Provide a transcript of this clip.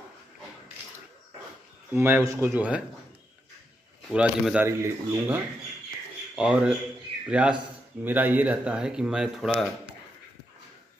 मैं उसको जो है पूरा जिम्मेदारी लूँगा। और प्रयास मेरा ये रहता है कि मैं थोड़ा।